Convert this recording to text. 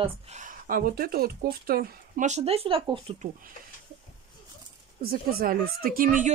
А вот эту вот кофту... Маша, дай сюда кофту ту. Заказали. С такими